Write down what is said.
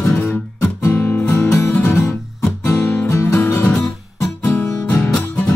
(no speech)